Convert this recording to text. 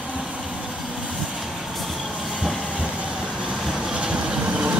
(no speech)